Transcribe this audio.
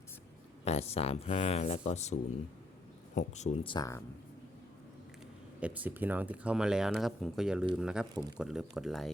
835 แล้วก็ 0603 FC พี่น้องที่เข้ามาแล้วนะครับ ผมก็อย่าลืมนะครับ ผมกด love กดไลค์